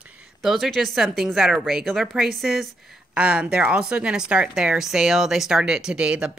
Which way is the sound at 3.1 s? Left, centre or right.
Centre.